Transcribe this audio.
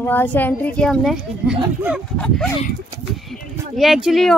वहाँ से एंट्री किया हमने। ये एक्चुअली।